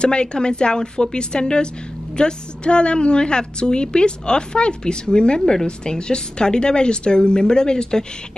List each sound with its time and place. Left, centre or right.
0.0 s a woman's voice: left